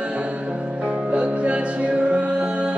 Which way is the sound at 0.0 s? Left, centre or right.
Right.